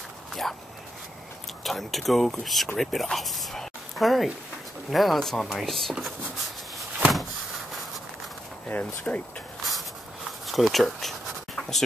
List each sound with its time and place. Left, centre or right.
0.3 s speech: centre
1.6 s speech: centre
8.6 s speech: left
10.4 s a sound: centre